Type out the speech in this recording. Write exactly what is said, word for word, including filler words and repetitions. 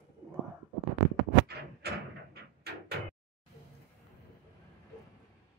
Right.